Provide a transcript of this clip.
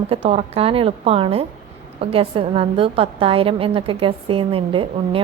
നമുക്ക് തുറക്കാൻ എളുപ്പമാണ്. അപ്പോൾ ഗസ് നന്ദു 10,000 എന്നൊക്കെ ഗസ് ചെയ്യുന്നുണ്ട്. ഉണ്ണി.